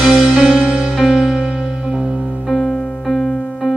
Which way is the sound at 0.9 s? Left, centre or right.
Centre.